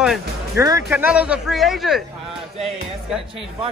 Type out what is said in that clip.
You heard Canelo's a free agent. Hey, that's gonna change.